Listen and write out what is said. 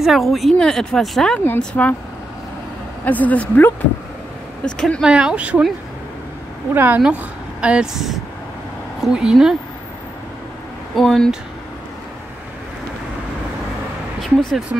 Dieser Ruine etwas sagen, und zwar, also das Blub, das kennt man ja auch schon, oder noch als Ruine. Und ich muss jetzt